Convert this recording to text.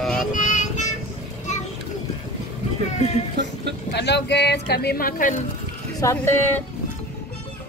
Halo guys, kami makan sate.